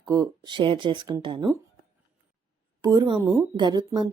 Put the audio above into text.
Share చేసుకుంటాను. పూర్వము గరుత్మంతుడు.